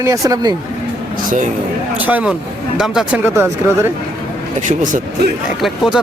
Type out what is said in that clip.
নিয়ে আসছেন আপনি? 6 মণ। 6 মণ। দাম চাচ্ছেন কত আজকের বাজারে? 175। 1 লাখ।